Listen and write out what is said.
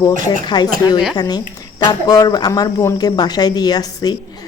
বসে খাইছি ওইখানে। তারপর আমার বোনকে বাসায় দিয়ে আসছি।